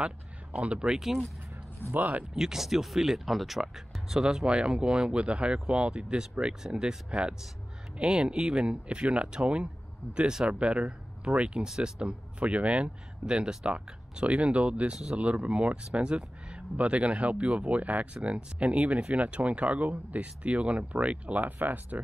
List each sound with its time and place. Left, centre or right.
0.0 s speech: right
1.9 s speech: right
2.3 s speech: centre; by 22.0 s right